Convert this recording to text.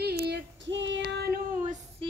अक्खियां नूं।